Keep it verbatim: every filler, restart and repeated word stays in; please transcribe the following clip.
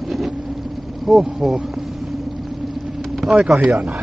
Huhhuh. Aika hienoa.